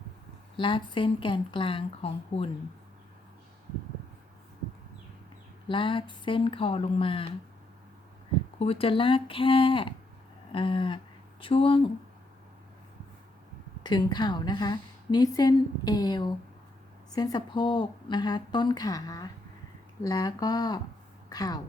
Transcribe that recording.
ลากเส้นแกนกลางของหุ่น ลากเส้นคอลงมา ครูจะลากแค่ ช่วง ถึงเข่านะคะ นี่เส้นเอว เส้นสะโพกนะคะ ต้นขา แล้วก็เข่า